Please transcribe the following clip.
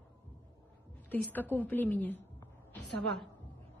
Ты из какого племени? Сова.